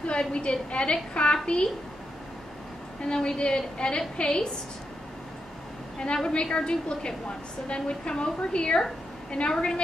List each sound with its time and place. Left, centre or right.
0.0 s a woman's voice: left
3.0 s a woman's voice: left
5.9 s a woman's voice: left